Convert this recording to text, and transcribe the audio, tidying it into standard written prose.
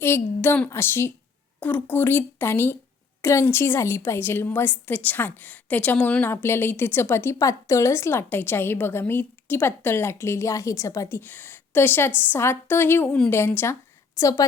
एकदम अशी कुरकुरीत आणि क्रंची झाली पाहिजे, मस्त छान. त्याच्यामुळून आपल्याला इथे चपाती पातळच लाटायची आहे. बघा, मी इतकी पातळ लाटलेली आहे चपाती. तशाच सातही उंड्यांच्या चपाती.